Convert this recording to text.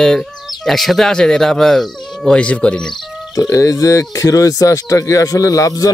একসাথে আসে এটা আমরা হিসেব করিনি। তো এই যে ক্ষীরই চাষটা কি আসলে লাভজনক?